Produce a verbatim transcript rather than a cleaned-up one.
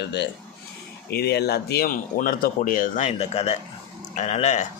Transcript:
இது எல்லாத்தையும் உணர்த்தக்கூடியது தான் இந்த கதை. அதனால்.